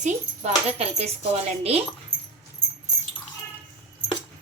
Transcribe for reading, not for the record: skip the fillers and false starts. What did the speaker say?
బాగా కలిపేసుకోవాలండి.